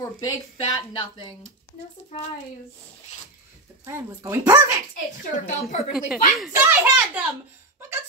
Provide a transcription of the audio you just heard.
For big fat nothing. No surprise. The plan was going perfect! It sure fell perfectly flat. I had them! But